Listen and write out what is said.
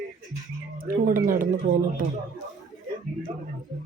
അങ്ങോട്ട് നടന്നു പോന്നു കേട്ടോ.